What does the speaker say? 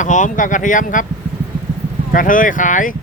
หอมกับกระเทียมครับ กระเทยขาย